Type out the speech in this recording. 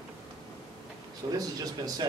So this has just been set.